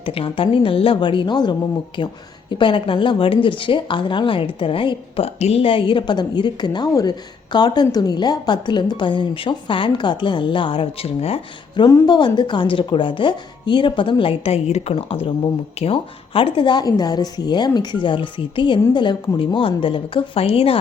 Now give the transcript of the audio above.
எடுத்துக்கலாம். தண்ணி நல்லா வடியணும், அது ரொம்ப முக்கியம். இப்போ எனக்கு நல்லா வடிஞ்சிருச்சு, அதனால் நான் எடுத்துறேன். இப்போ இல்லை ஈரப்பதம் இருக்குன்னா ஒரு காட்டன் துணியில் 10லேருந்து 15 நிமிஷம் ஃபேன் காற்றுல நல்லா ஆற வச்சுருங்க. ரொம்ப வந்து காஞ்சிடக்கூடாது, ஈரப்பதம் லைட்டாக இருக்கணும், அது ரொம்ப முக்கியம். அடுத்ததாக இந்த அரிசியை மிக்சி ஜாரில் சேர்த்து எந்த அளவுக்கு முடியுமோ அந்த அளவுக்கு ஃபைனாக.